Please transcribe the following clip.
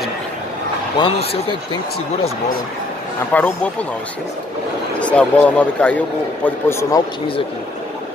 Quando não sei o que é que tem que segura as bolas. Mas parou boa pro 9. Se a bola 9 caiu, pode posicionar o 15 aqui.